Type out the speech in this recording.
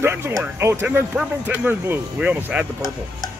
Times orange. Oh, 10 times purple, 10 times blue. We almost had the purple.